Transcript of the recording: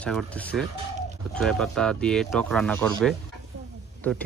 করতেছে কচুয়া পাতা দিয়ে টক রান্না করবে। তো।